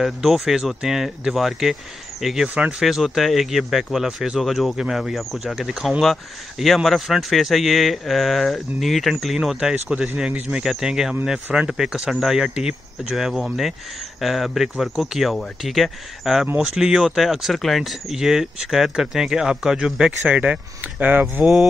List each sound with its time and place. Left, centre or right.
0.0 s speech: centre
2.4 s speech: centre
2.8 s speech: centre
21.0 s speech: right